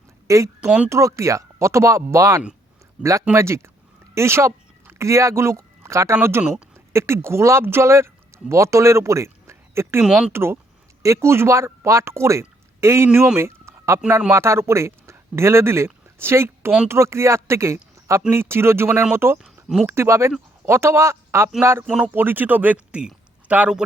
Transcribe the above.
এই তন্ত্রক্রিয়া অথবা বান, black magic এইসব ক্রিয়াগুলো কাটানোর জন্য একটি গোলাপ জলের বোতলের উপরে একটি মন্ত্র 21 বার পাঠ করে এই নিয়মে আপনার মাথার উপরে ঢেলে দিলে সেই তন্ত্রক্রিয়ার থেকে আপনি চিরজীবনের মতো মুক্তি পাবেন, অথবা আপনার কোনো পরিচিত ব্যক্তি তার উপরে।